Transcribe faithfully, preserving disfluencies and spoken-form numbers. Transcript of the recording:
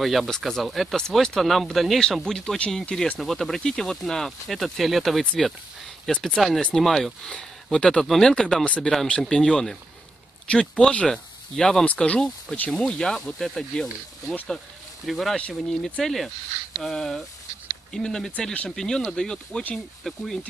Я бы сказал. Это свойство нам в дальнейшем будет очень интересно. Вот обратите вот на этот фиолетовый цвет. Я специально снимаю вот этот момент, когда мы собираем шампиньоны. Чуть позже я вам скажу, почему я вот это делаю. Потому что при выращивании мицелия, э, именно мицелий шампиньона дает очень такую интересную.